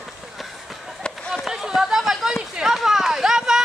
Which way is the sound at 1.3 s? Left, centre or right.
Centre.